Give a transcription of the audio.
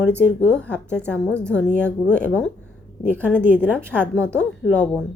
মরিচের গুঁড়ো, হাফ চা চামচ ধনিয়া গুঁড়ো এবং এখানে দিয়ে দিলাম স্বাদ মতো লবণ।